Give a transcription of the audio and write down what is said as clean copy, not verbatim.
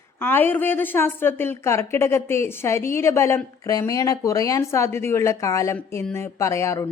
ആയുർവേദ ശാസ്ത്രത്തിൽ കർക്കിടകത്തെ ശരീരബലം ക്രമേണ കുറയാൻ സാധ്യതയുള്ള കാലം എന്ന് പറയാറുണ്ട്.